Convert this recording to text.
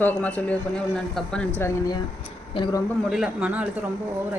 சோகமாக சொல்லி இது பண்ணி ஒன்று தப்பாக நினச்சிடாதீங்க ஐயா. எனக்கு ரொம்ப முடியல, மன அழுத்தம் ரொம்ப ஓவர்.